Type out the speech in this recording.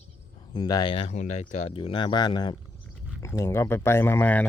ฮุนไดนะฮุนไดจอดอยู่หน้าบ้านนะครับ หนึ่งก็ไปไปมาๆนะ